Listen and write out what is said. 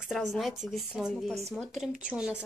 Сразу, знаете, весной мы посмотрим, что у нас.